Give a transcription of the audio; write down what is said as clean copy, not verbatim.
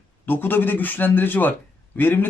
Dokuda bir de güçlendirici var. Verimli.